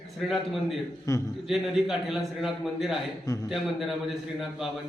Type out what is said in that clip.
श्रीनाथ मंदिर, जे नदी काठेला श्रीनाथ मंदिर आहे, त्या मंदिरामध्ये श्रीनाथ बाबांनी.